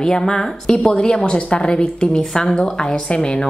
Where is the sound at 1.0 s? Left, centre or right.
Centre.